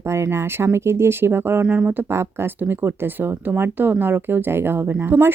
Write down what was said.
পারে না। স্বামীকে দিয়ে সেবা করানোর মতো পাপ কাজ তুমি করতেছো, তোমার তো নরকেও জায়গা হবে না। তোমার।